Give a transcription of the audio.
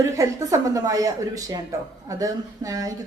ഒരു ഹെൽത്ത് സംബന്ധമായ ഒരു വിഷയമാണ് കേട്ടോ. അത് എനിക്ക്.